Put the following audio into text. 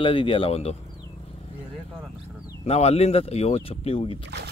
ಇದೆಯಲ್ಲ ಒಂದು, ನಾವು ಅಲ್ಲಿಂದ, ಅಯ್ಯೋ ಚಪ್ಪಲಿ ಹೋಗಿತ್ತು.